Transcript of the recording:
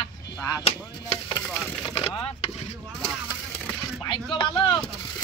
ভাগ্য ভালো।